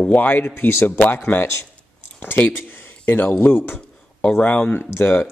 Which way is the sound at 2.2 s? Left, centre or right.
Left.